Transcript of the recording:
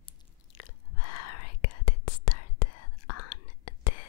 Very good. It started on this.